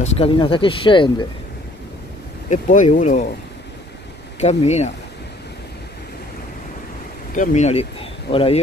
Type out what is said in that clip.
La scalinata che scende e poi uno cammina, cammina lì. Ora io.